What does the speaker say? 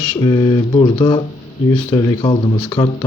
Burada 100 TL'lik aldığımız karttan.